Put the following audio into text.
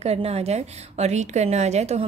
करना आ जाए और रीड करना आ जाए तो हम।